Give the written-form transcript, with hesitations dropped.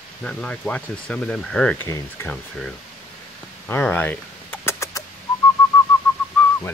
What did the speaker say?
Nothing like watching some of them hurricanes come through. All right. What